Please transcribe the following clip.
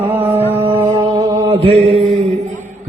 Radhe.